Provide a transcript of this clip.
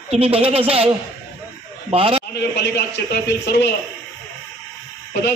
तुम्ही बघत असाल, महानगरपालिका क्षेत्रातील सर्व.